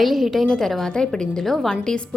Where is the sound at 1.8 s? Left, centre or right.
Centre.